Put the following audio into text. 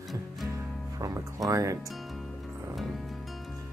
from a client.